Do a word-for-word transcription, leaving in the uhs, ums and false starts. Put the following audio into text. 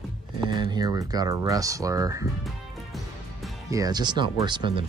And here we've got a wrestler. Yeah, just not worth spending.